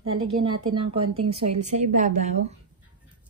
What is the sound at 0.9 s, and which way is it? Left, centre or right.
A woman's voice, centre.